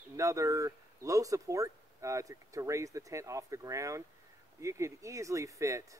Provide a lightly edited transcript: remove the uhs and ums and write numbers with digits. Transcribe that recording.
Another low support to raise the tent off the ground. You could easily fit